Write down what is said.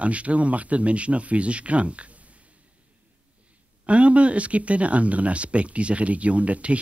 Anstrengung macht den Menschen auch physisch krank. Aber es gibt einen anderen Aspekt dieser Religion der Technik.